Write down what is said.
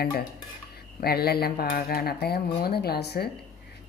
ഉണ്ട്, വെള്ളമെല്ലാം പാകമാണ്. അപ്പം ഞാൻ 3 ഗ്ലാസ്.